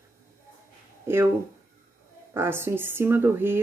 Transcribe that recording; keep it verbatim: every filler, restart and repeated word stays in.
Eu passo em cima do risco.